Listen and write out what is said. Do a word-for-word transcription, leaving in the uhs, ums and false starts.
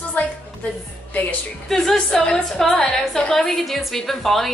Was like the biggest dream. This was so much fun. I'm so glad we could do this. We've been following